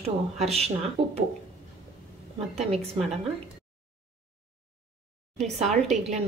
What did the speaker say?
ಅರಿಶಿನ, ಉಪ್ಪು ಮತ್ತೆ ಮಿಕ್ಸ್ ಮಾಡೋಣ. ಈ ಸಾಲ್ಟ್ ಈಗಲೇ.